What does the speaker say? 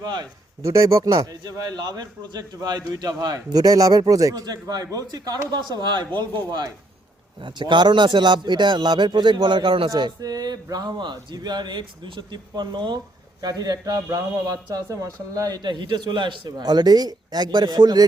ভাই। দুটাই বকনা। এই যে ভাই লাভের প্রজেক্ট ভাই, দুইটা ভাই। দুটাই লাভের প্রজেক্ট। প্রজেক্ট ভাই, বলছি কারো আছে ভাই, বলবো ভাই। আচ্ছা, কারণ আছে লাভ, এটা লাভের প্রজেক্ট বলার কারণ আছে। আছে ব্রাহ্মা GBR X 253 কাঠির একটা ব্রাহ্মা বাচ্চা আছে মাশাআল্লাহ, এটা হিটে চলে আসছে ভাই। অলরেডি একবারে ফুল।